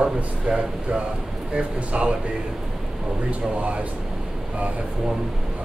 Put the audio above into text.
Departments that have consolidated or regionalized have formed.